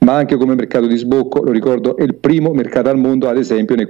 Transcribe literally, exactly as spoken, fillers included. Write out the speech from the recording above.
ma anche come mercato di sbocco. Lo ricordo, è il primo mercato al mondo, ad esempio, nei